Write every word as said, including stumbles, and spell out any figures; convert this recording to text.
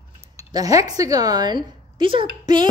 The hexagon. These are big.